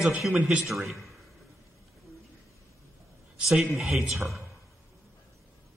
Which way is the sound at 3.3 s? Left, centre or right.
Centre.